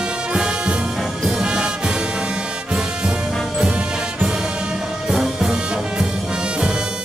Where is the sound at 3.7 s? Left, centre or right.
Centre.